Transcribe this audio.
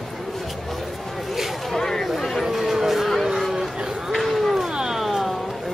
Oh.